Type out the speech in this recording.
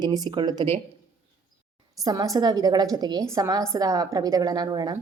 ಎನಿಸಿಕೊಳ್ಳುತ್ತದೆ. ಸಮಾಸದ ವಿಧಗಳ ಜೊತೆಗೆ ಸಮಾಸದ ಪ್ರಭೇದಗಳನ್ನು ನೋಡೋಣ.